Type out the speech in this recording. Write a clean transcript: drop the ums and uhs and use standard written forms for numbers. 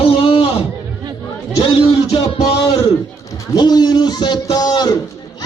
Allah, Celil Cabbar, Mu'inu Settar.